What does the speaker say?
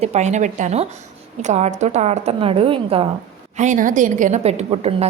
పైన పెట్టాను. ఇంకా ఆడితోటి ఆడుతున్నాడు. ఇంకా అయినా దేనికైనా పెట్టి పుట్టుండాలి.